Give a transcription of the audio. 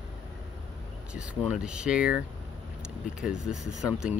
Just wanted to share because this is something